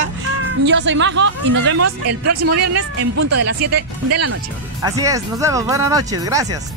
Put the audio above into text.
Yo soy Majo y nos vemos el próximo viernes en punto de las 7 de la noche. Así es, nos vemos, buenas noches, gracias.